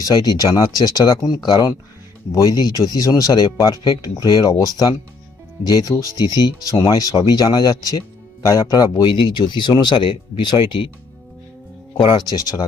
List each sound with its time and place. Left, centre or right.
0.0 s speech: left
2.3 s speech: left
6.7 s speech: left
7.0 s speech: left
11.9 s speech: left